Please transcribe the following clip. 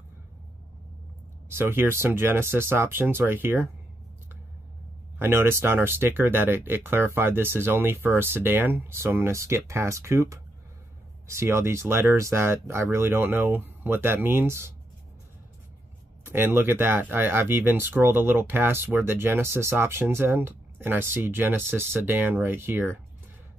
So here's some Genesis options right here. I noticed on our sticker that it clarified this is only for a sedan, so I'm going to skip past coupe. See all these letters that I really don't know what that means. And look at that. I've even scrolled a little past where the Genesis options end, and I see Genesis sedan right here.